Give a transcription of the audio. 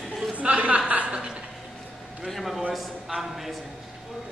You wanna hear my voice? I'm amazing.